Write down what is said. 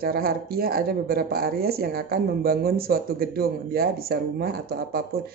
Secara harfiah ada beberapa Aries yang akan membangun suatu gedung, ya bisa rumah atau apapun.